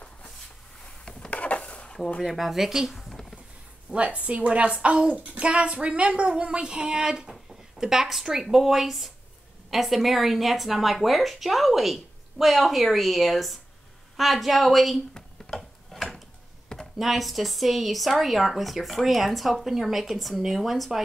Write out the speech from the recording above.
Go over there by Vicky. Let's see what else. Oh, guys, remember when we had the Backstreet Boys as the Marionettes? And I'm like, where's Joey? Well, here he is. Hi, Joey. Nice to see you. Sorry you aren't with your friends. Hoping you're making some new ones while